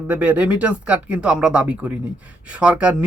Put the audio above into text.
দেবে, remittance card কিন্তু আমরা দাবি করিনি, সরকার।